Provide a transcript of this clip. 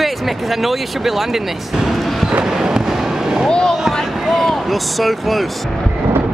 Me because I know you should be landing this. Oh my God! You're so close.